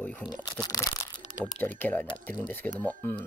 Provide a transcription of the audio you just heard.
こういうふうに、ちょっとね、ぽっちゃりキャラになってるんですけども、うん。